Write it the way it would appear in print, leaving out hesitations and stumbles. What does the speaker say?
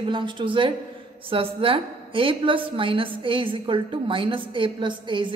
Belongs to Z such that a plus minus a is equal to minus a plus a is.